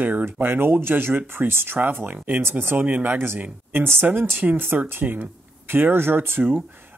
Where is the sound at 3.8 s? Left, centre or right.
Right.